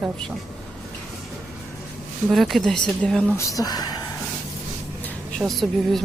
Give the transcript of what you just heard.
Дешевше. Буряки 10,90. Зараз собі візьму.